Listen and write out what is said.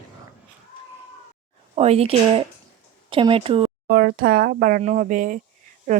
ওইদিকে টমেটো ভর্তা বানানো হবে।